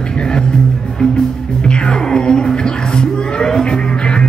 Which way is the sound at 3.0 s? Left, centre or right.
Left.